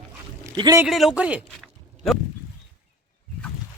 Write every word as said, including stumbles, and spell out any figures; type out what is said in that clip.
इकडे इकडे लवकर ये.